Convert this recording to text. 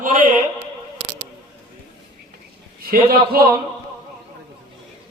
পরে সে যখন